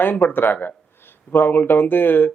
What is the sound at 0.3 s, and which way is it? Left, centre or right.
Speech, left.